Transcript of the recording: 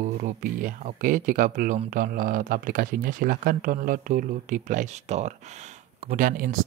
rupiah. Oke, jika belum download aplikasinya silahkan download dulu di Play Store. Kemudian